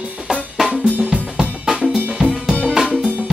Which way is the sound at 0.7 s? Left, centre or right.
Right.